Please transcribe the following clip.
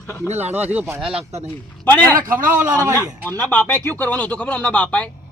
એને લાડવાથી તો ભાડ્યા લાગતા નહીં. પણ એને ખવડાવો લાડવા. અમના બાપાએ કેવું કરવાનું હતું ખબર? અમના બાપાએ.